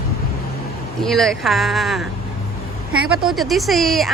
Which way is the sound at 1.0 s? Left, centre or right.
Centre.